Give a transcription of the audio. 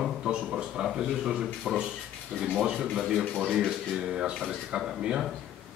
Τόσο προς τράπεζες όσο και προς δημόσια, δηλαδή εφορίες και ασφαλιστικά ταμεία.